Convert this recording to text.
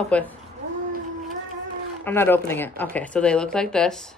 Up with. I'm not opening it. Okay, so they look like this.